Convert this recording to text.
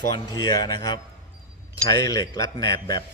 ฟอนเทียนะครับ ใช้เหล็กรัดแหนบแบบ